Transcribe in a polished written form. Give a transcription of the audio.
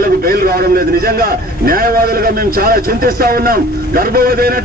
Bail రావడం లేదు. నిజంగా న్యాయవాదులుగా మేము చాలా చింతిస్తా ఉన్నాం. గర్భవతి అయిన